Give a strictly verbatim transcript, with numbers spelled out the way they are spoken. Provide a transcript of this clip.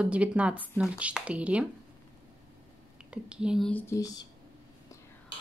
девятнадцать ноль четыре. Такие они здесь.